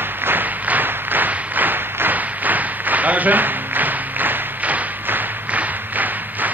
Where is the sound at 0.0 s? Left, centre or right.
Right.